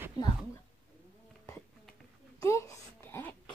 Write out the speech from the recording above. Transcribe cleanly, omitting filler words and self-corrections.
Now I'm going to put this deck.